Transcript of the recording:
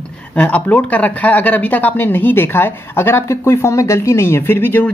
Upload कर रखा है। अगर अभी तक आपने नहीं देखा है, अगर आपके कोई फॉर्म में गलती नहीं है फिर भी जरूर।